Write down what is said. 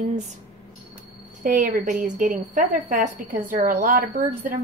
Today everybody is getting Featherfest because there are a lot of birds that I'm